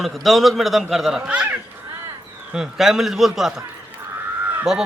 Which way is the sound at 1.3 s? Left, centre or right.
Centre.